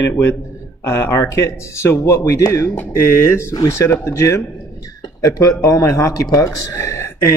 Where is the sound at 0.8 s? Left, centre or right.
Left.